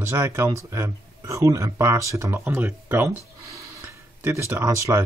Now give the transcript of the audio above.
De zijkant en groen en paars zit aan de andere kant. Dit is de aansluiting.